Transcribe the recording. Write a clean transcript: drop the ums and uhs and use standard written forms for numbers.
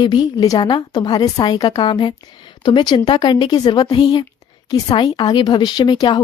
भी ले जाना तुम्हारे साईं का काम है। तुम्हें चिंता करने की जरूरत नहीं है कि साईं आगे भविष्य में क्या।